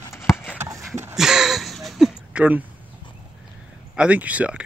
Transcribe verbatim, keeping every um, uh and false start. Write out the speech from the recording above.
Jordan, I think you suck.